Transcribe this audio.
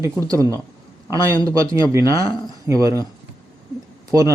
கொடுத்துருந்தோம். ஆனால் வந்து பார்த்தீங்க அப்படின்னா இங்கே பாருங்கள், 4.